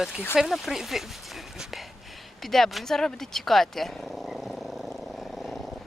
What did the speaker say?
Хай вона піде, бо він зараз буде тікати.